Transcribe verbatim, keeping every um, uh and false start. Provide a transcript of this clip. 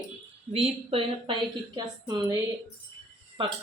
వీప్ పైన పైకి ఎక్కేస్తుంది. పక్క.